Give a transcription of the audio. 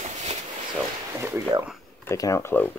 So here we go, picking out clothes.